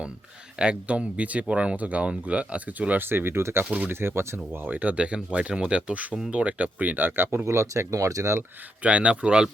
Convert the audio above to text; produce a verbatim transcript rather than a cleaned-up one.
একদম বিচে পরার মতো গাউনগুলো আজকে চলে আসছে এই ভিডিওতে, কাপড় বিডি থেকে পাচ্ছেন। ওয়াও, এটা দেখেন হোয়াইটের মধ্যে এত সুন্দর একটা প্রিন্ট, আর কাপড়গুলো হচ্ছে একদম original China floral.